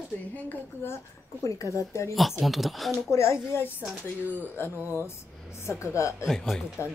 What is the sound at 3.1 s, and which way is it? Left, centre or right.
Speech, left.